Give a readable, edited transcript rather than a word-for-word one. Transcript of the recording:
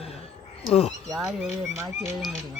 யார் எழுத மாற்றி எழுத முடியும்?